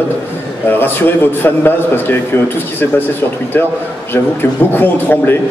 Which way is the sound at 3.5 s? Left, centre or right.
Left.